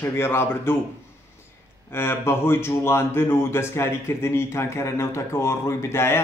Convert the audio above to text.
شەوی ڕابردوو بەهۆی جوڵاندن و دەستکاریکردنی تانکەرە نەوتەکەوە ڕووی بدایە.